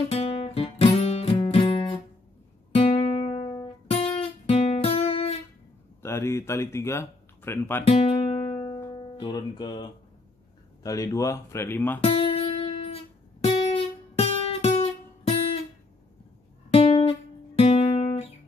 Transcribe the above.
Dari tali 3 fret 4 turun ke tali 2 fret 5.